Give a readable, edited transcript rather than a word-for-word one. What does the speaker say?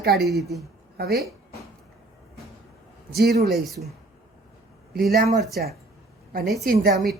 કાઢી દીધી. હવે જીરું લઈશું, લીલા મરચાં અને સિંધા મીઠું.